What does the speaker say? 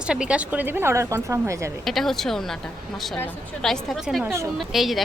বিকাশ করে দিবেন, order confirm হয়ে যাবে। এটা হচ্ছে ওড়নাটা, মাশাআল্লাহ। প্রাইস থাকছে 900। এই যে।